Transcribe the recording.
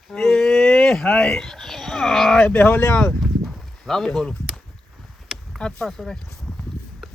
એ હાય, આ બેહો લે. લાવ, હું ખોલું. હાથ પાછો રાખ.